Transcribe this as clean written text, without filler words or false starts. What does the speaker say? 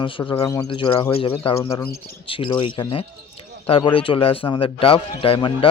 1500 টাকার মধ্যে জোড়া হয়ে যাবে। দারুণ দারুণ ছিল এইখানে। তারপরে চলে আসছে আমাদের ডাব, ডায়মন্ড।